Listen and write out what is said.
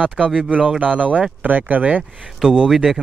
का भी ब्लॉग डाला हुआ है, ट्रैक कर रहे हैं, तो वो भी देखना।